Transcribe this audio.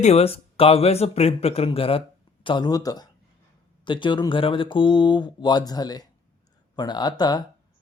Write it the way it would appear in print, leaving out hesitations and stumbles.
दिवस काव्याचं प्रेम प्रकरण घरात चालू होतं, त्याच्यावरून घरामध्ये खूप वाद झाले. पण आता.